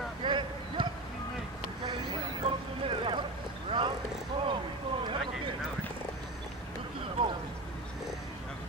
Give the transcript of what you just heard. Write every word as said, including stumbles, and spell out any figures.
Okay? Yep. Okay, you go to the middle. Yeah. Round. Follow me. Follow me. Okay. Look to the ball.